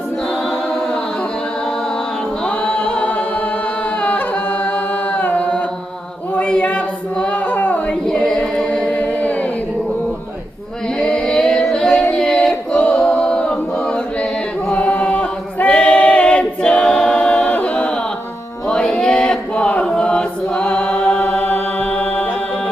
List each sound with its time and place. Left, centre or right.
2.6 s a capella: left
4.0 s music: left
5.1 s chant: left
6.3 s a sound: left
8.0 s a capella: centre
9.0 s singing: left
11.0 s singing: centre
12.1 s a capella: centre
18.7 s chant: centre
21.2 s music: left